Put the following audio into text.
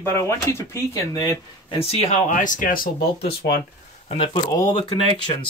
But I want you to peek in there and see how Icecastle built this one, and they put all the connections.